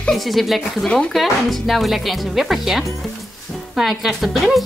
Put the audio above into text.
Ulysses heeft lekker gedronken en hij zit nou weer lekker in zijn wippertje. Maar hij krijgt het brilletje.